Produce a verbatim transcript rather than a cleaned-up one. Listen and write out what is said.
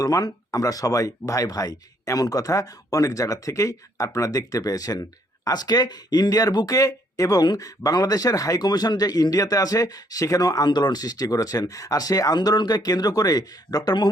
মুসলমান, আমরা সবাই ভাই ভাই, এমন কথা অনেক জায়গা থেকেই আপনারা দেখতে পেয়েছেন। আজকে ইন্ডিয়ার বুকে এবং বাংলাদেশের হাইকমিশন যে ইন্ডিয়াতে আছে, সেখানেও আন্দোলন সৃষ্টি করেছেন। আর সেই আন্দোলনকে কেন্দ্র করে ডক্টর।